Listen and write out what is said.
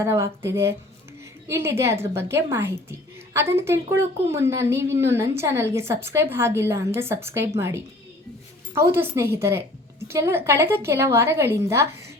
ಪ್ರಸಾರವಾಗ್ತಿದೆ? ಇಲ್ಲಿದೆ ಅದ್ರ ಬಗ್ಗೆ ಮಾಹಿತಿ. ಅದನ್ನು ತಿಳ್ಕೊಳ್ಳೋಕ್ಕೂ ಮುನ್ನ ನೀವಿನ್ನೂ ನನ್ನ ಚಾನಲ್ಗೆ ಸಬ್ಸ್ಕ್ರೈಬ್ ಆಗಿಲ್ಲ ಅಂದರೆ ಸಬ್ಸ್ಕ್ರೈಬ್ ಮಾಡಿ. ಹೌದು ಸ್ನೇಹಿತರೆ, ಕಳೆದ ಕೆಲ ವಾರಗಳಿಂದ.